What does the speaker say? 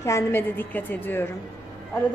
Kendime de dikkat ediyorum. Arada